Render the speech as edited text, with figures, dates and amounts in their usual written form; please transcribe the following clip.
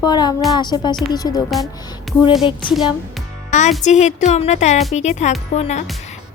পর আমরা আশেপাশে কিছু দোকান ঘুরে দেখছিলাম। আজ যেহেতু আমরা তারাপীঠে থাকবো না,